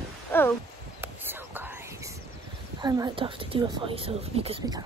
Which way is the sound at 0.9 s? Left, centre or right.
Centre.